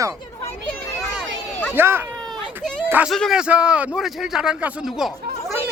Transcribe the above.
야, 가수 중에서 노래 제일 잘하는 가수 누구?